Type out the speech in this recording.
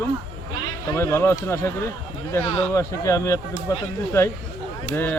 সবাই ভালো আছেন আশা করি। দিদারখণ্ডবাসীকে আমি এতটুকু বার্তা দিতে চাই যে